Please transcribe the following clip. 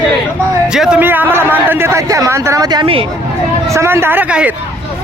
जे तुम्ही आम्हाला मानधन देत आहेत, त्या मानधनामध्ये आम्ही समानधारक आहेत.